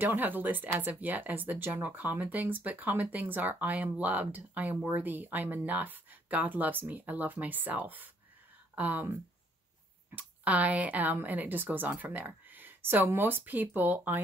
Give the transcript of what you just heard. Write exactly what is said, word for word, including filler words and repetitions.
Don't have the list as of yet as the general common things, but common things are I am loved, I am worthy, I am enough, God loves me, I love myself. Um, I am, and it just goes on from there. So most people, I